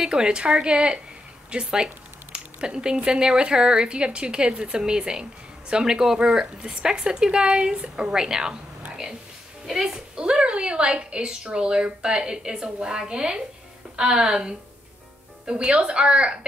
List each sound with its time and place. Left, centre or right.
0.0 s a woman's voice: centre
10.1 s a woman's voice: centre